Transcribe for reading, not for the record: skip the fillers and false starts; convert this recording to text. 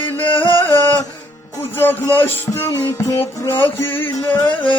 Kucaklaştım toprak ile.